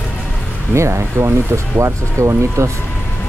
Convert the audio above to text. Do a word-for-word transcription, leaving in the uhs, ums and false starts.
Mira, qué bonitos cuarzos, qué bonitos.